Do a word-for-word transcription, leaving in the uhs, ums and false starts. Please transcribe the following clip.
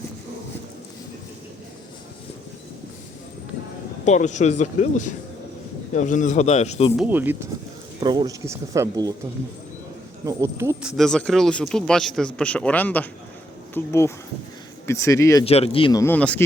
Поруч щось закрилось. Я вже не згадаю, що тут було літ. Праворуч якесь кафе було. Там. Ну, отут, де закрилось, отут, бачите, пише оренда. Тут був піцерія Джардіно. Ну, наскільки